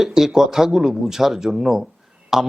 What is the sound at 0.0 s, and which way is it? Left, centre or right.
Speech, centre.